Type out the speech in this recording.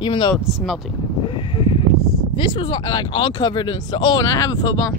Even though it's melting. This was like all covered in snow. Oh, and I have a football.